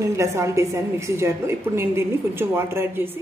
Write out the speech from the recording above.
నేను ఇలా సాల్ట్ వేసాను మిక్సీ జార్లో. ఇప్పుడు నేను దీన్ని కొంచెం వాటర్ యాడ్ చేసి